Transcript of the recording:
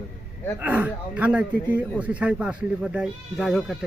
থানায় থেকে ওসি সাহেব আসলে বোধহয় যাই হোক একটা।